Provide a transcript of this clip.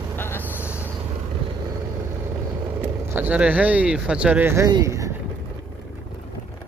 Phajare hei, phajare hei.